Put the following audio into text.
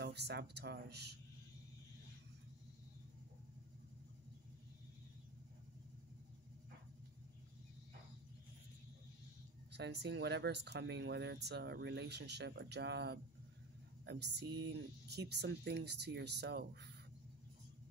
Self-sabotage. So I'm seeing whatever's coming, whether it's a relationship, a job, I'm seeing keep some things to yourself.